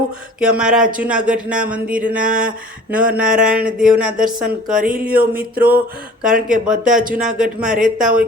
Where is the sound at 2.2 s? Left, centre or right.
Right.